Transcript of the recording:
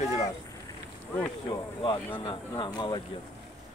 Раз. Ну все, ладно, на, молодец.